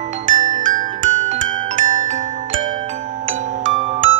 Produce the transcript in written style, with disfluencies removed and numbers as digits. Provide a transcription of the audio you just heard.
(no speech)